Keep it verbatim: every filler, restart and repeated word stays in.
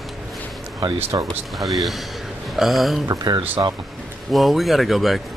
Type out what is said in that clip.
How do you start with? How do you Um, prepare to stop them? Well, we got to go back.